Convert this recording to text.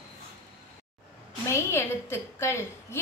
மெய் எழுத்துக்கள்.